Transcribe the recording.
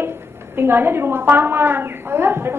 Tinggalnya di rumah paman. Oh ya? Mereka